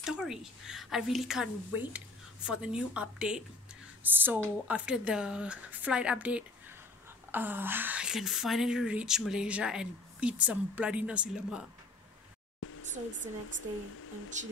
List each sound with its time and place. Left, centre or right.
0.0 s speech: centre
12.6 s a sound: left
14.3 s speech: right